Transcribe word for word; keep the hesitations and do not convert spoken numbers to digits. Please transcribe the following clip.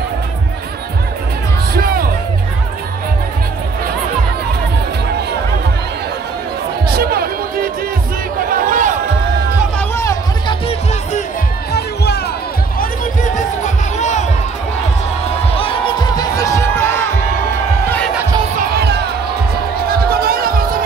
Sure. Sheebah oli mutiitiizi, komawo, komawo, oli katiitiizi, kaliwa, oli mutiitiizi, komawo, oli mutiitiizi Sheebah, tolina ky'osobola. Kati komawo.